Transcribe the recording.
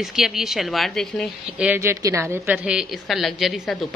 इसकी अब ये शलवार देख लें, एयर जेट किनारे पर है, इसका लग्जरी सा दुपट्टा।